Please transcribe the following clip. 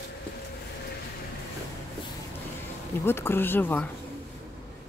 И вот кружева.